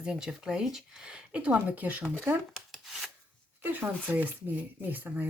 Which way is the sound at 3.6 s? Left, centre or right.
Right.